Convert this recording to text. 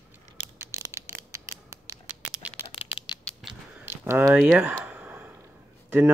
Yeah. Didn't